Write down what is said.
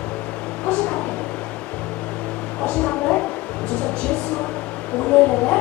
कशें काम केलें? कशें काम केलें? जसो जेजू उलयलेलें.